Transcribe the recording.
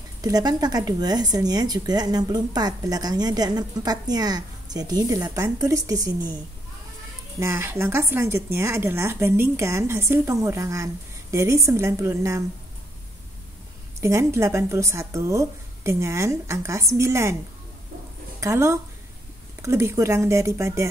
8 pangkat 2 hasilnya juga 64, belakangnya ada 4-nya. Jadi 8 tulis di sini. Nah, langkah selanjutnya adalah bandingkan hasil pengurangan dari 96 dengan 81 dengan angka 9. Kalau lebih kurang daripada